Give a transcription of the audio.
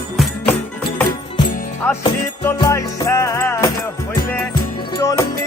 80 তোলাই স্যার হইলে 40।